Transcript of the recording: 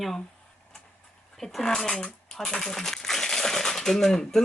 베트남의 과자들은. 뜯는.